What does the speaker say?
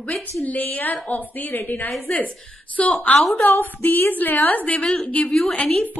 Which layer of the retina is this? So out of these layers, they will give you any